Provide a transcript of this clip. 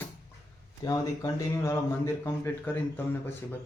ત્યાં સુધી કન્ટિન્યુ. હાલો, મંદિર કમ્પ્લીટ કરીને તમને પછી.